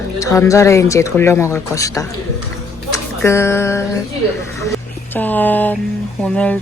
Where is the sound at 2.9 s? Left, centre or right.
Centre.